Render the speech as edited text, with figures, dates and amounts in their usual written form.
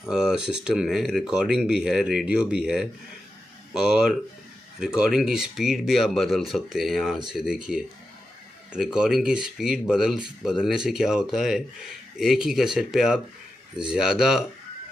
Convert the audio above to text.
System में recording भी है, रेडियो भी है, और रिकॉर्डिंग की स्पीड भी आप बदल सकते हैं। यहाँ से देखिए, रिकॉर्डिंग की स्पीड बदलने से क्या होता है, एक ही कैसेट पे आप ज़्यादा।